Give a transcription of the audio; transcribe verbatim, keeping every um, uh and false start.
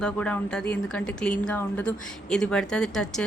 కూడా ఉంటుంది, ఎందుకంటే క్లీన్గా ఉండదు, ఏది పడితే అది టచ్.